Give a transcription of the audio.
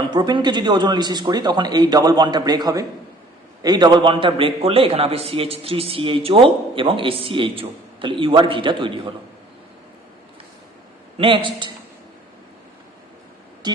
প্রোপিনকে যদি ওজোনোলিসিস করি তখন এই ডবল বন্ডটা ব্রেক হবে। এই ডবল বন্ডটা ব্রেক করলে এখানে হবে CH3CHO এবং HCHO, তাহলে ইউআর ভিটা তৈরি হলো। নেক্সট।